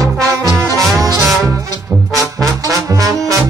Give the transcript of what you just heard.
(no speech)